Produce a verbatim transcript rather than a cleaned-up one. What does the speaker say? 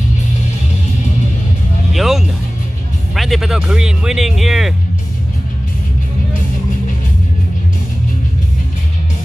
Yun! Randy Petalcorin winning here.